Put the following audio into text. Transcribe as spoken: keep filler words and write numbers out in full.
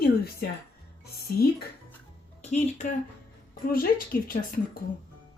Виділився сік, кілька кружечків часнику.